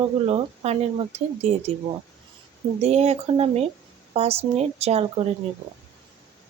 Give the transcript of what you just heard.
গুলো পানির মধ্যে দিয়ে দিব। দিয়ে এখন আমি 5 মিনিট জাল করে নেব।